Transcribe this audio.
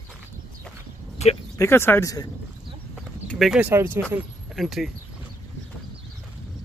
بیٚیہِ کَتھ سایڈ چھِ؟ بیٚیہِ کَتھ سایڈ چھِ گژھان اینٹری؟